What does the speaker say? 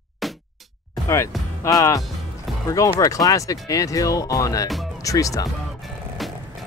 All right, we're going for a classic anthill on a tree stump.